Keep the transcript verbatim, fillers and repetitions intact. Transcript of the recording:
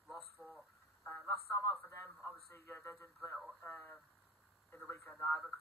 Lost four. Uh, last time out for them, obviously uh, they didn't play um, in the weekend either.